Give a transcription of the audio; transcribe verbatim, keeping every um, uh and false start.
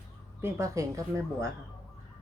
ปิ้งปลาเข็งกับแม่บัวค่ะ